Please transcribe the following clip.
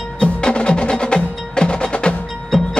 (no speech)